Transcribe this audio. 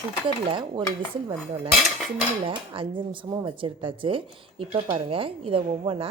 குக்கரில் ஒரு விசில் வந்தோடனே சிம்மில் 5 நிமிஷமும் வச்சு எடுத்தாச்சு. இப்போ பாருங்கள், இதை ஒவ்வொன்றா.